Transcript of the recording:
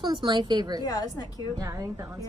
This one's my favorite. Yeah, isn't that cute? Yeah, I think that one's